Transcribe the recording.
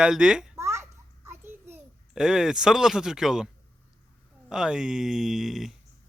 Geldi. Bak Atatürk. Evet, sarıl Atatürk'e oğlum. Ay.